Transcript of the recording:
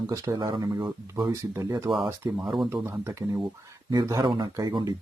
ಸಂಕಷ್ಟ ಎಲ್ಲಾರು ನಿಮಗೆ ಉದ್ಭವಿಸಿದ್ದಲ್ಲಿ ಅಥವಾ ಆಸ್ತಿ ಮಾರುವಂಥ ಒಂದು ಹಂತಕ್ಕೆ ನೀವು ನಿರ್ಧಾರವನ್ನು ಕೈಗೊಂಡಿದ್ದಲ್ಲಿ.